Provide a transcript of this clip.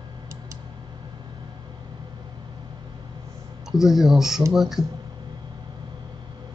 Куда делась собака?